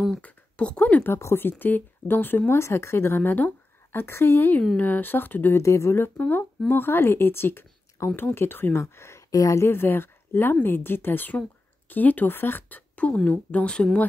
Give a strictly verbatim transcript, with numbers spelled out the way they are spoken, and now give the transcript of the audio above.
Donc, pourquoi ne pas profiter dans ce mois sacré de Ramadan à créer une sorte de développement moral et éthique en tant qu'être humain et aller vers la méditation qui est offerte pour nous dans ce mois?